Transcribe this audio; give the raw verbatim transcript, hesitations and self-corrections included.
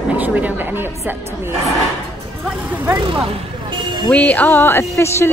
Make sure we don't get any upset tummies. Very well. We are officially